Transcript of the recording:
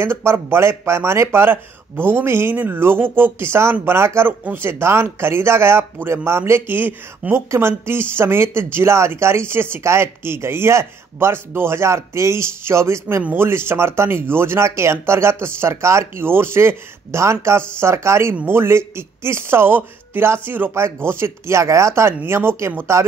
केंद्र पर बड़े पैमाने पर भूमिहीन लोगों को किसान बनाकर उनसे धान खरीदा गया। पूरे मामले की मुख्यमंत्री समेत जिला अधिकारी से शिकायत की गई है। वर्ष 2023-24 में मूल्य समर्थन योजना के अंतर्गत सरकार की ओर से धान का सरकारी मूल्य 2183 रुपये घोषित किया गया था। नियमों के मुताबिक।